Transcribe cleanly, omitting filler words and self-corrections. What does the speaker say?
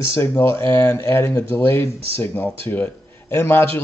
Signal and adding a delayed signal to it, and